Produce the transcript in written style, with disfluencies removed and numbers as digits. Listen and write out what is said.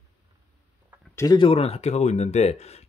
체질적으로는 합격하고 있는데.